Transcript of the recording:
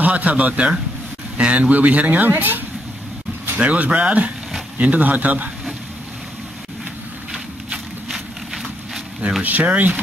Hot tub out there, and we'll be heading out. There goes Brad into the hot tub. There was Sherry.